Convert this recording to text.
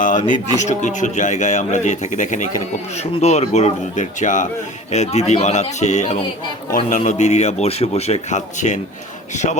নির্দিষ্ট কিছু জায়গায় আমরা যেয়ে থাকি। দেখেন এখানে খুব সুন্দর গরুর দুধের চা দিদি বানাচ্ছে এবং অন্যান্য দিদিরা বসে বসে খাচ্ছেন। সবাই।